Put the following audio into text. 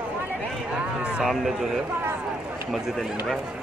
सामने जो है मस्जिद निमरा।